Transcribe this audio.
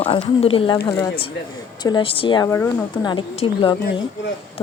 আলহামদুলিল্লাহ ভালো আছি। চলে আসছি আবারও নতুন আরেকটি ব্লগ নিয়ে। তো।